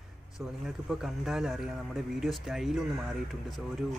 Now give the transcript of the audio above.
So നിങ്ങൾക്കിപ്പോൾ കണ്ടാലറിയാം നമ്മുടെ video സ്റ്റൈലൊന്ന് മാറിയിട്ടുണ്ട്. സോ ഒരു